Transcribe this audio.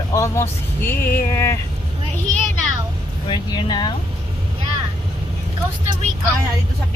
Almost here. We're here now. We're here now. Yeah. Costa Rica. Ay, dito sa.